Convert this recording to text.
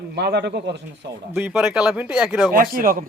মাজাটুকু কত সুন্দর চওড়া, দুই পারে কালা প্রিন্ট একই রকম একই রকম।